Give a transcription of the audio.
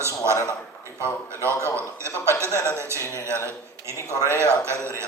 വരണം. ഇപ്പൊ ലോക വന്നു. ഇതിപ്പോ പറ്റുന്ന എന്നാന്ന് വെച്ച് കഴിഞ്ഞാൽ ഇനി കുറെ ആൾക്കാർ കയറി.